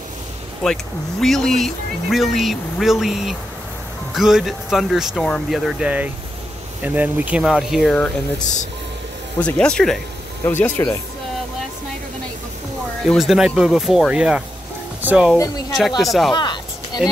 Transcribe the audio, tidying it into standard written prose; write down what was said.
Like really, really, really good thunderstorm the other day. And then we came out here and it's, was it yesterday? That was yesterday. It was last night or the night before. It was the night before, yeah. So Then we had check this out. Hot. And